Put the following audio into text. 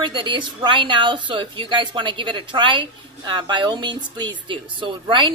That is right now, so if you guys want to give it a try, by all means, please do. So right